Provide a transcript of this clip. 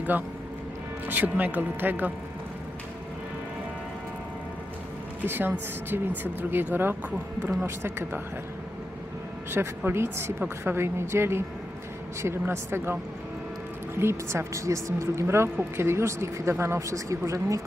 7 lutego 1902 roku Bruno Steckebacher, szef policji po Krwawej Niedzieli 17 lipca w 1932 roku, kiedy już zlikwidowano wszystkich urzędników.